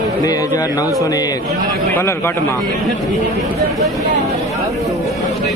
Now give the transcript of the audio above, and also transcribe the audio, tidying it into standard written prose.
2901 colour કટમાં.